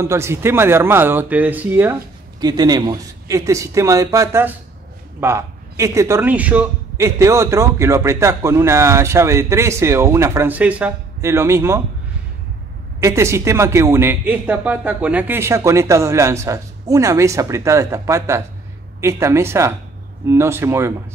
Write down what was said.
En cuanto al sistema de armado, te decía que tenemos este sistema de patas, va este tornillo, este otro, que lo apretás con una llave de 13 o una francesa, es lo mismo. Este sistema que une esta pata con aquella, con estas dos lanzas. Una vez apretadas estas patas, esta mesa no se mueve más.